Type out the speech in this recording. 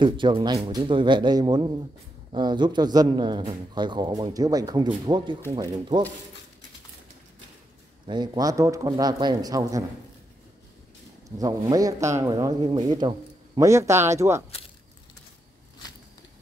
Từ trường lành của chúng tôi về đây muốn giúp cho dân khỏi khổ bằng chữa bệnh không dùng thuốc chứ không phải dùng thuốc. Đấy, quá tốt, con ra quay đằng sau thế này. Rộng mấy hecta rồi nó nhưng mà ít đâu. Mấy hecta chú ạ?